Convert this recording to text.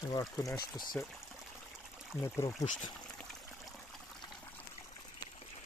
Ovako nešto se ne propušta.